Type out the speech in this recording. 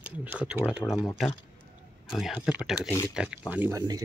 तो उसको थोड़ा थोड़ा मोटा हम यहाँ पे पटक देंगे ताकि पानी भरने के।